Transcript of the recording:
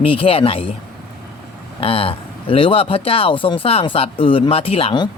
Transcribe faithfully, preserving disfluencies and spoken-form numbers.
มีแค่ไหน อ่าหรือว่าพระเจ้าทรงสร้างสัตว์อื่นมาที่หลัง